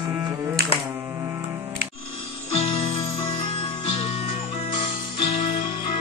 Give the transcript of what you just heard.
যে গান।